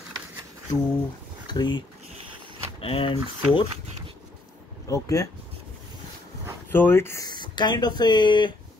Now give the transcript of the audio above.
2, 3 and 4. Okay, so it's kind of a